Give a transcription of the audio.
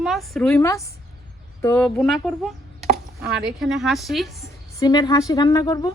মাছ, রুই মাছ তো বোনা করব। আর এখানে হাসি, সিমের হাসি রান্না করব।